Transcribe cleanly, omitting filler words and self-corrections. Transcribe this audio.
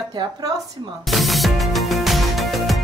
Até a próxima!